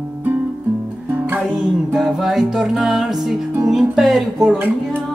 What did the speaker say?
Ainda vai tornar-se um império colonial.